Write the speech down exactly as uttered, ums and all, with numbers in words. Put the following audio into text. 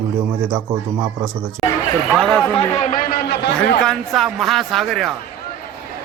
व्हिडिओमध्ये दाखवतो महाप्रसादाचे. तर बघा तुम्ही, भाविकांचा महासागर या.